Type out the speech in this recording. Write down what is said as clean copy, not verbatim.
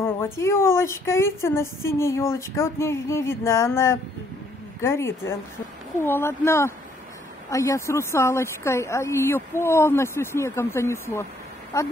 Вот елочка, видите, на стене елочка. Вот не видно, она горит. Холодно. А я с русалочкой, а ее полностью снегом занесло.